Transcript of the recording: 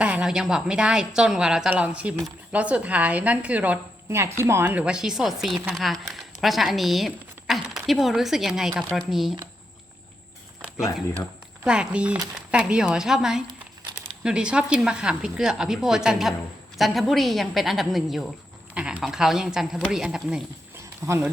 แต่เรายังบอกไม่ได้จนกว่าเราจะลองชิมรสสุดท้ายนั่นคือรสงาขี้ม้อนหรือว่าชิโซซีดนะคะ เพราะฉะนั้นอันนี้อ่ะพี่โบรู้สึกยังไงกับรสนี้ แปลกดีครับ แปลกดี แปลกดีหรอชอบไหมหนูดีชอบกินมะขามพริกเกลืออ๋อพี่โพจันทบุรียังเป็นอันดับหนึ่งอยู่ของเขายังจันทบุรีอันดับหนึ่งของหนู